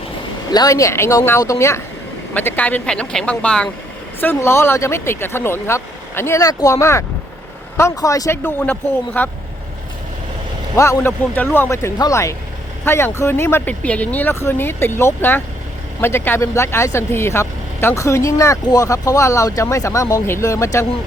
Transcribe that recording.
แล้วไอเนี่ยไอเงาเงาๆตรงเนี้ย มันจะกลายเป็นแผ่นน้ำแข็งบางๆ ซึ่งล้อเราจะไม่ติดกับถนนครับ อันนี้น่ากลัวมาก ต้องคอยเช็คดูอุณหภูมิครับ ว่าอุณหภูมิจะร่วงไปถึงเท่าไหร่ ถ้าอย่างคืนนี้มันเปียกๆอย่างนี้แล้วคืนนี้ติดลบนะ มันจะกลายเป็น black ice ทันทีครับ กลางคืนยิ่งน่ากลัวครับ เพราะว่าเราจะไม่สามารถมองเห็นเลย มันจะ